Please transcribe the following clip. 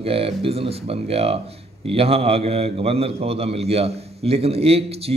गए, बिजनेस बन गया, यहाँ आ गया, गवर्नर का ओहदा मिल गया, लेकिन एक चीज़।